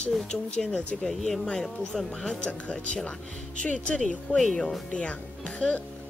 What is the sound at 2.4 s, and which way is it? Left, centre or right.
Speech, left.